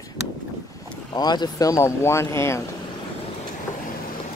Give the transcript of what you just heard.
I have to film on one hand.